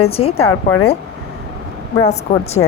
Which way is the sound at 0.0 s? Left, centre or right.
Left.